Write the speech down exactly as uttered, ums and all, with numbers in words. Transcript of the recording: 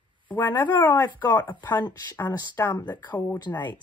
Whenever I've got a punch and a stamp that coordinates,